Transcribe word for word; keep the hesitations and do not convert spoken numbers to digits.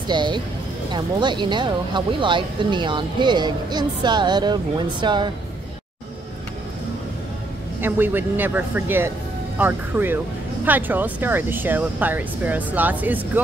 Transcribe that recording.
Day, and we'll let you know how we like the Neon Pig inside of WinStar. And we would never forget our crew. Pytroll, star of the show of Pirate Sparrow Slots, is